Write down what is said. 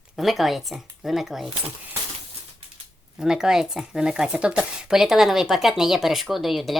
Вмикається, вимикається. Вмикається, вимикається. Тобто поліетиленовий пакет не є перешкодою для.